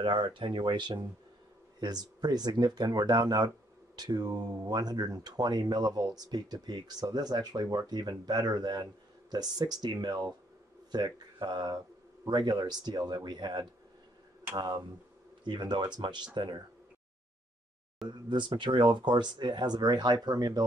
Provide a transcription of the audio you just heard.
Our attenuation is pretty significant. We're down now to 120 millivolts peak to peak. So this actually worked even better than the 60 mil thick regular steel that we had, even though it's much thinner. This material, of course, it has a very high permeability.